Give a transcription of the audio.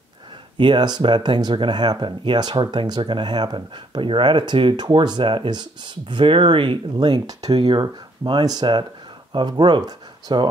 Yes, bad things are going to happen. Yes, hard things are going to happen. But your attitude towards that is very linked to your mindset of growth. So